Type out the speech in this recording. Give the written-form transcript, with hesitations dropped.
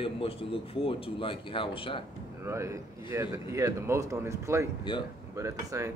Much to look forward to like Yahawashi. Right. He had the most on his plate. Yeah. But at the same